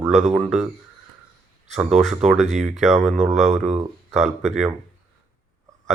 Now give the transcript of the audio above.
ഉള്ളതുകൊണ്ട് സന്തോഷത്തോടെ ജീവിക്കാമെന്നുള്ള ഒരു താല്പര്യം.